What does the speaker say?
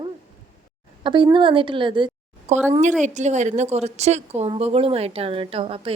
അപ്പോൾ ഇന്ന് വന്നിട്ടുള്ളത് കുറഞ്ഞ റേറ്റിൽ വരുന്ന കുറച്ച് കോംബോകളുമായിട്ടാണ് കേട്ടോ. അപ്പോൾ